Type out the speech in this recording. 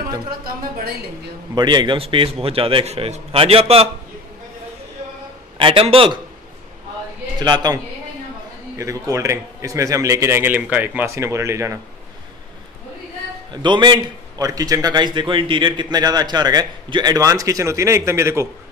थोड़ा कम है, बड़ा ही लेंगे। बढ़िया एकदम, स्पेस बहुत ज़्यादा एक्स्ट्रा है। हाँ जी पापा, एटमबर्ग चलाता हूँ। ये देखो कोल्ड ड्रिंक, इसमें से हम लेके जाएंगे लिमका, एक मासी ने बोला ले जाना। 2 मिनट। और किचन का गाइस देखो इंटीरियर कितना ज़्यादा अच्छा रखा है, जो एडवांस किचन होती है ना एकदम, ये देखो।